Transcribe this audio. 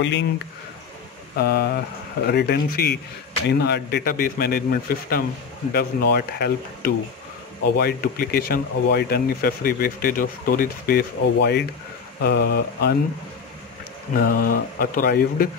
Controlling redundancy in a database management system does not help to avoid duplication, avoid unnecessary wastage of storage space, avoid unauthorized.